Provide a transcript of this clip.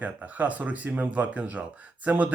Х-47М2 «Кинжал» – це модель.